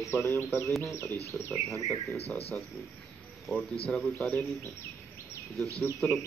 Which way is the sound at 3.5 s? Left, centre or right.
Right.